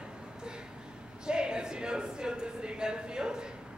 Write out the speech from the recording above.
Jane, as you know, is still visiting Netherfield.